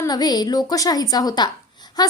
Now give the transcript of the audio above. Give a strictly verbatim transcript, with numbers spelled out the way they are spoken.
नव्हे, लोकशाहीचा होता. हा.